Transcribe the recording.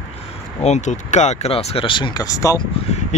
Он тут как раз хорошенько встал.